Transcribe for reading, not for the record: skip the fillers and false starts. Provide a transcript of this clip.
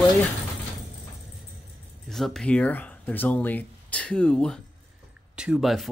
Way is up here. There's only two 2x4.